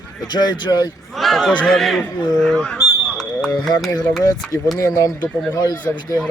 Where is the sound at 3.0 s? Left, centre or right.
Centre.